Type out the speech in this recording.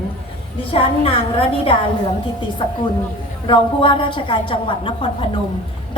ดิฉันนางรณิดาเหลืองธิติสกุล รองผู้ว่าราชการจังหวัดนครพนม